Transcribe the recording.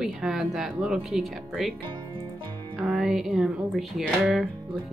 We had that little kitty cat break. I am over here looking.